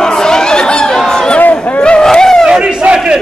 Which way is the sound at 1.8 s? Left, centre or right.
Left.